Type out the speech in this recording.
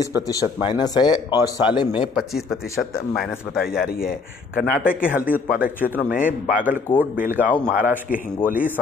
20% minus है और सालेम में 25% माइनस बताई जा रही है। कर्नाटक के हल्दी उत्पादक क्षेत्रों में बागलकोट, बेलगांव, महाराष्ट्र के हिंगोली,